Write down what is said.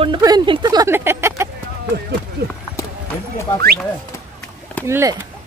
கொண்டு போய் நிறுத்தலானே. இல்லை.